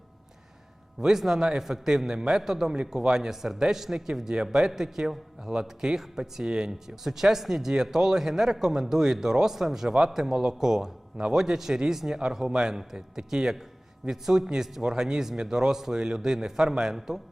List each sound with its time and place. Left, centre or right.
0.9 s a man's voice: centre